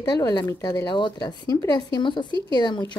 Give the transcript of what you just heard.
A la mitad de la otra. Siempre hacemos así, queda mucho.